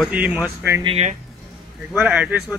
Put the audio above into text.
बहुत ही मस्त पेंटिंग है। एक बार एड्रेस।